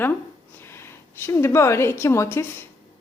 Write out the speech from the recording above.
Şimdi böyle iki motif.